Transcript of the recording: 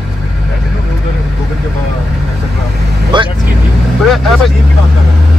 Google के।